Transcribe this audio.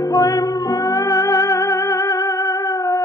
Ahimè.